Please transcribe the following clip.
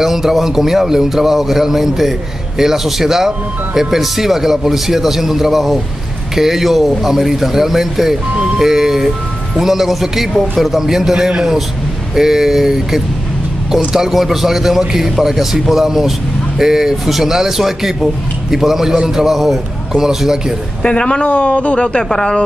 Hagan un trabajo encomiable, un trabajo que realmente la sociedad perciba que la policía está haciendo un trabajo que ellos ameritan. Realmente uno anda con su equipo, pero también tenemos que contar con el personal que tenemos aquí para que así podamos fusionar esos equipos y podamos llevar un trabajo como la ciudad quiere. ¿Tendrá mano dura usted para los